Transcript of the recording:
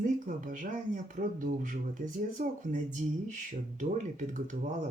Зникло бажання продовжувати зв'язок в надії, що доля підготувала.